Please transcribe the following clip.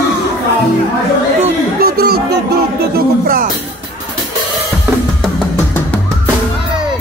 Dudu Prado.